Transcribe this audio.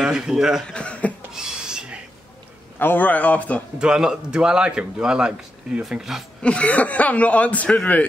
People. Yeah. Shit. All right, after. Do I not? Do I like him? Do I like who you're thinking of? I'm not answering, mate.